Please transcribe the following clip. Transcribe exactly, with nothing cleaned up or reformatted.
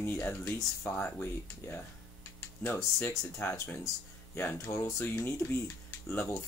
Need at least five, wait, yeah. No, six attachments. Yeah, in total. So you need to be level